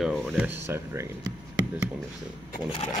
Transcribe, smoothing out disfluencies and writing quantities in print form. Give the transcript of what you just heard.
Oh, there's Cipher Dragon. This one was one of the best.